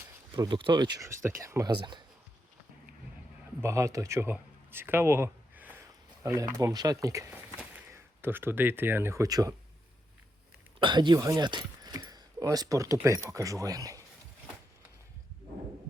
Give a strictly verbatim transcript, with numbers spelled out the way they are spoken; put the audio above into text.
Продуктовий чи щось таке магазин. Багато чого цікавого, але бомжатник, тож туди йти я не хочу гадів ганяти. Ось портупей покажу воєнний.